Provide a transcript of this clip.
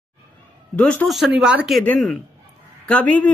दोस्तों, शनिवार के दिन कभी भी